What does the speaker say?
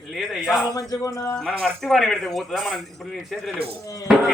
లేదయ్యా. మంచిగా ఉన్నదా? మనం అరటి వాణి పెడితే పోతుందా? మనం ఇప్పుడు నీ చేతిలో లేవు.